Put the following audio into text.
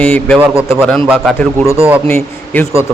ব্যবহার করতে পারেন বা কাঠের গুঁড়োতেও আপনি ইউজ করতে।